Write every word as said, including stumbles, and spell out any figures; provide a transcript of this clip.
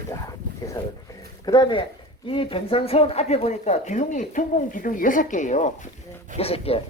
제사를. 그 다음에 이 병산서원 앞에 보니까 기둥이, 둥근 기둥이 여섯 개예요. 여섯 개.